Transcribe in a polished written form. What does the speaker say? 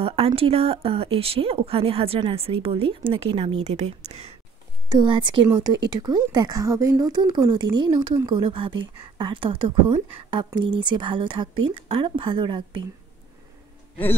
আন্টিলা এসে ওখানে হাজরা নার্সারি বললেই আপনাকে নামিয়ে দেবে। তো আজকের মতো এটুকুই, দেখা হবে নতুন কোনো দিনে নতুন কোনোভাবে। আর ততক্ষণ আপনি নিজে ভালো থাকবেন আর ভালো রাখবেন।